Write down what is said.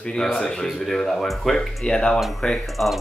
Video. That's it for this video. That went quick. Yeah, that went quick.